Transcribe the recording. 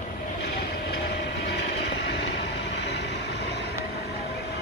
(no speech)